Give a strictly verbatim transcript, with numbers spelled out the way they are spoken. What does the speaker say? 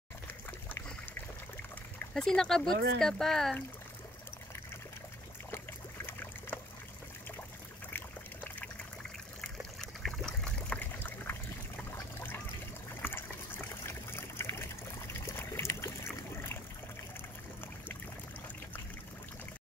Kasi nakaboots ka pa.